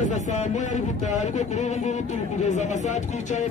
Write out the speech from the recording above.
Saa 1 ari gutaha, ariko kuri ubu ngubu turi kugeza amasaha twicaye.